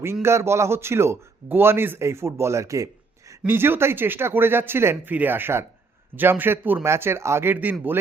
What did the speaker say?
Winger বলা হচ্ছিল গোয়ানিজ এই ফুটবলারকে। নিজেও তাই চেষ্টা করে যাচ্ছিলেন ফিরে আসার। জামশেদপুর ম্যাচের আগের দিন বলে